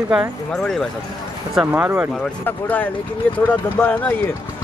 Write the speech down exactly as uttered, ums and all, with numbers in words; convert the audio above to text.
का है? ये मारवाड़ी है भाई साहब। अच्छा, मारवाड़ी। मारवाड़ी घोड़ा है, लेकिन ये थोड़ा दबा है ना ये।